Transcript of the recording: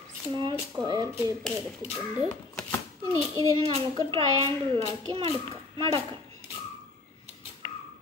Small square paper എടുത്തിട്ടുണ്ട്. ഇനി ഇതിനെ നമുക്ക് ട്രയാങ്കിളാക്കി മടക്കാം.